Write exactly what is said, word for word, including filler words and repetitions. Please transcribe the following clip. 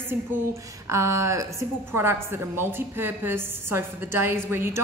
Simple, uh, simple products that are multi-purpose. So for the days where you don't